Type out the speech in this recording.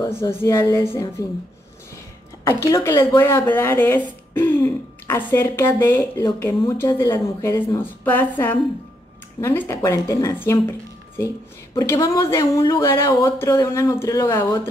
Sociales, en fin. Aquí lo que les voy a hablar es acerca de lo que muchas de las mujeres nos pasa, no en esta cuarentena, siempre, ¿sí? Porque vamos de un lugar a otro, de una nutrióloga a otra.